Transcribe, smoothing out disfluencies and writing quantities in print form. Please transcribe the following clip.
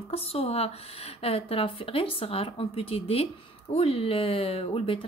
نقصوها طراف غير صغار en petits dés، وال betterave.